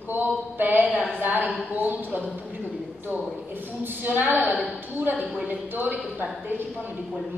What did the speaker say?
Per andare incontro ad un pubblico di lettori, è funzionale alla lettura di quei lettori che partecipano di quel